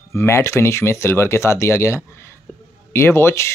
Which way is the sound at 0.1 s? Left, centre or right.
Left.